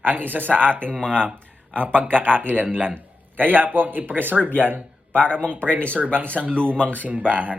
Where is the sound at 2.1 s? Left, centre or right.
Left.